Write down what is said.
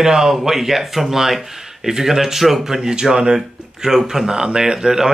You know what you get from, like, if you're going to troop and you join a group and that, and they I